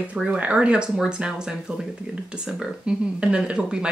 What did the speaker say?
Through. I already have some words now as I'm filming at the end of December. And then it'll be my